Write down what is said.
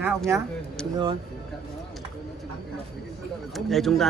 Ông nhá. Rồi. Đây chúng ta.